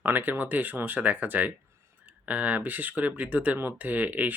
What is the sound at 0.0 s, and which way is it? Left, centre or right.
Speech, right.